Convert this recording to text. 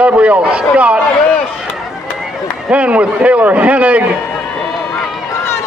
Gabrielle Scott. 10 with Taylor Hennig.